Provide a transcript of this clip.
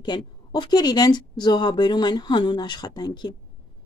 են, ովքեր իրենց զոհաբերում են հանուն աշխատանքի։